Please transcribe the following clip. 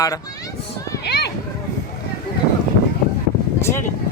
Ready.